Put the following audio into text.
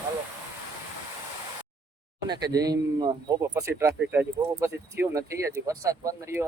હાલો. ને કે જેમ બપોર પછી ટ્રાફિક થાય છે, બપોર પછી થયું નથી, હજી વરસાદ બંધ રહ્યો.